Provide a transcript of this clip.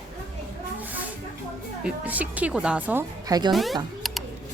식히고 나서 발견했다.